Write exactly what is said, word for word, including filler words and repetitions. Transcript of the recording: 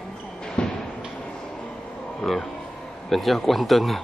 嗯，等下关灯了。